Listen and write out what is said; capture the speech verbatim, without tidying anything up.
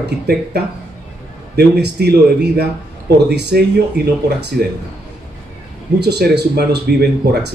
Arquitecta de un estilo de vida por diseño y no por accidente. Muchos seres humanos viven por accidente.